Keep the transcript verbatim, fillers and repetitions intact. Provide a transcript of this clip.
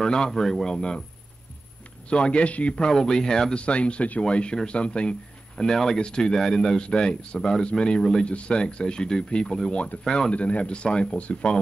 Are not very well known. So I guess you probably have the same situation or something analogous to that in those days, about as many religious sects as you do people who want to found it and have disciples who follow.